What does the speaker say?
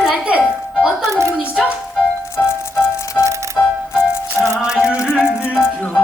날 땐 어떤 기분이시죠? 자유를 느껴.